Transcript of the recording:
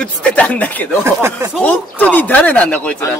ってたんだけど、本当に誰なんだこいつら。